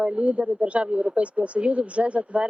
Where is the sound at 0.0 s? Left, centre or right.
Right.